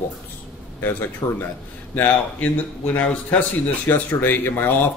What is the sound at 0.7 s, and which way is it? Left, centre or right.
Speech, left.